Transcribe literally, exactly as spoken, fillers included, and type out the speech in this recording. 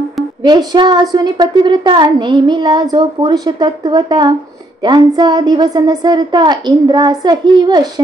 वेश्या असूनी पतिव्रता नेमिला जो पुरुष तत्वता, त्यांचा दिवस न सरता इंद्रासही वश.